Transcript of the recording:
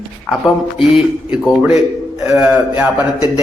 അപ്പം ഈ കോവിഡ് വ്യാപനത്തിന്റെ.